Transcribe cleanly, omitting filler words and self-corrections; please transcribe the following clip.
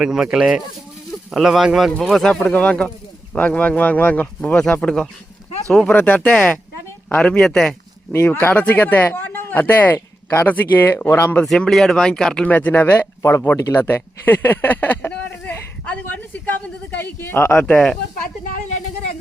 மக்களே, நல்லா வாங்க வாங்க, புவா சாப்பிடுங்க, வாங்க வாங்க வாங்க வாங்க வாங்க, புவா சாப்பிடுங்க. சூப்பராக அத்தை, அருமையத்தே. நீ கடைசிக்கு அத்தை, அத்தை கடைசிக்கு ஒரு 50 செம்பிளியாடு வாங்கி கரட்டல் மேட்சினாவே போல போட்டிக்கல அத்தை. என்ன பண்றது? அது ஒண்ணு சிக்காம இருந்தது கைக்கு. அத்தை. ஒரு 10 நாள் இல்லைன்னுங்கிற.